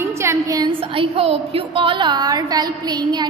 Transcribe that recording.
Champions, I hope you all are well playing.